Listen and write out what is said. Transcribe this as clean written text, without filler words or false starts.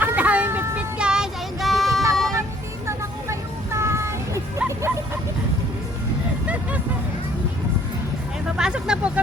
Ang daming bit-bit, guys. Ayun, guys. Dito ng ukay-ukay. Ayun, papasok na po kami.